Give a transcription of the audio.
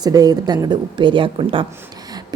ചെയ്തിട്ട് അങ്ങോട്ട് ഉപ്പേരിയാക്കും കേട്ടോ.